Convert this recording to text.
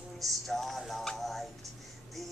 Starlight.